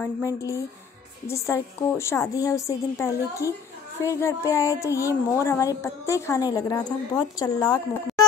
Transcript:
Appointment ली, जिस तारीख को शादी है उससे एक दिन पहले की। फिर घर पे आए तो ये मोर हमारे पत्ते खाने लग रहा था, बहुत चालाक मोर।